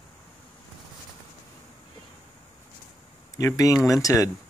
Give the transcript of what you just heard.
You're being linted.